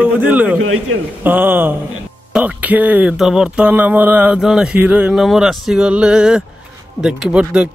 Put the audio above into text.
ବୁଝିଲୁ? ହଁ, ଓକେ। ତ ବର୍ତ୍ତମାନ ଆମର ଆଉ ଜଣେ ହିରୋଇନ ଆମର ଆସିଗଲେ, ଦେଖିପାରୁଥିବେ।